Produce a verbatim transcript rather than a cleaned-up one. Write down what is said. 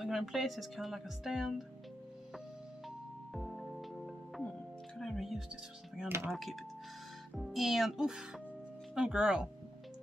Her in place is kind of like a stand. Hmm, could I reuse this for something? I don't know, I'll keep it. And oof, oh girl.